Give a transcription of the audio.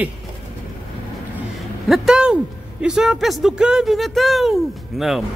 Netão, isso é uma peça do câmbio, Netão! Não.